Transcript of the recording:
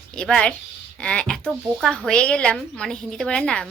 এবার এত বোকা হয়ে গেলাম, মানে হিন্দিতে বলে না।